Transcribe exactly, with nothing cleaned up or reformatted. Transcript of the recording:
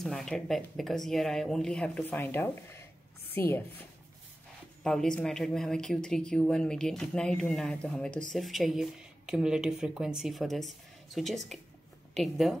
Method, because here I only have to find out C F. Pauli's method में हमें Q three, Q one, median इतना ही ढूंढना है, तो हमें तो सिर्फ चाहिए cumulative frequency for this. So just take the.